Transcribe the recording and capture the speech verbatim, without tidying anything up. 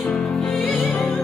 You.